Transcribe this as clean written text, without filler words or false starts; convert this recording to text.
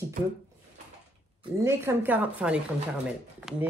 Petit peu. Les crèmes caramel, enfin les crèmes caramel, les